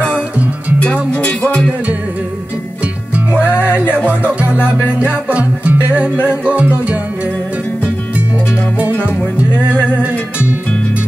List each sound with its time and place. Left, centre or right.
1.1 s music: left
3.9 s music: right